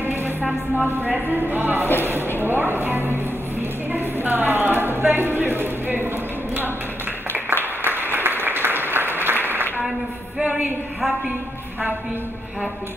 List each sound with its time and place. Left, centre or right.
0.8 s speech: right
7.3 s applause: right